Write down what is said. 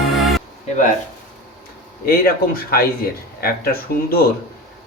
এবার এই রকম সাইজের একটা সুন্দর